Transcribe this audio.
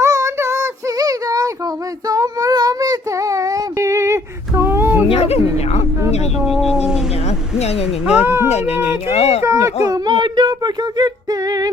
Nya.